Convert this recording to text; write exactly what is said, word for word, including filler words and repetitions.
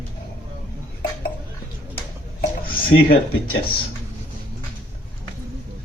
Seeger pictures.